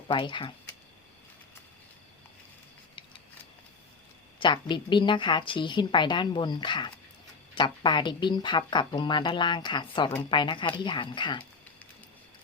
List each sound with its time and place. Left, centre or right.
0.1 s speech: centre
4.4 s a sound: centre
4.7 s speech: centre